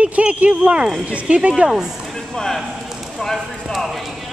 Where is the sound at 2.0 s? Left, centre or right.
Centre.